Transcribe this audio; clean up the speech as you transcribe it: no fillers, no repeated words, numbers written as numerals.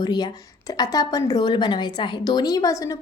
करूया. तर आता आपण रोल बनवायचा आहे. दोन्ही बाजूनं.